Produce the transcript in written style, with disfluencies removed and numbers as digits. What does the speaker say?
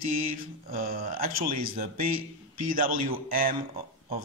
Actually is the PWM of